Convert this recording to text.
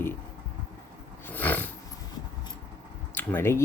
หมายเลข